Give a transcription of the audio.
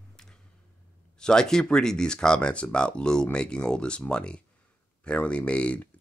So I keep reading these comments about Lou making all this money. Apparently made